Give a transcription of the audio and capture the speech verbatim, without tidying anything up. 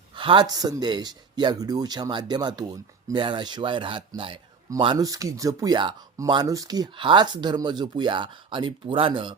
हाच संदेश या व्हिडिओच्या माध्यमातून मिळाल्याशिवाय राहत नाही. माणुसकी जपूया, माणुसकी हाच धर्म जपूया आणि पुराणं.